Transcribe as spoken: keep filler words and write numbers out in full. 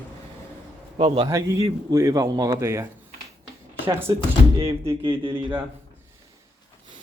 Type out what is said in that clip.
Vallahi həqiqi bu evi almağa dəyər. Şəxsi tikili evdir, qeyd eləyirəm.